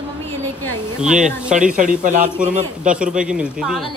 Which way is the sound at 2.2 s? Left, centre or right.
Centre.